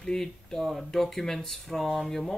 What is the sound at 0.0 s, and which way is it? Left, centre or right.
Speech, centre.